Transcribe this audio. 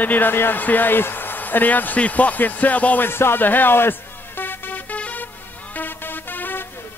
Need any MC Ace, any MC fucking Turbo inside the house.